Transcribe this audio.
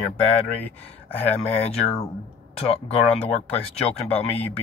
Your battery. I had a manager go around the workplace joking about me.